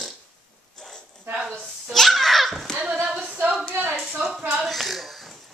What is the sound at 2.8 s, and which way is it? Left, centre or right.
Female singing, right.